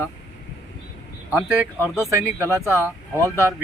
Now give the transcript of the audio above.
आमच्या एक अर्धसैनिक दलाचा हवालदार.